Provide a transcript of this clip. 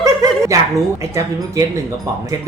อยากรู้ไอ้แจ๊บยูเกตหนึ่งกระป๋องเช็ด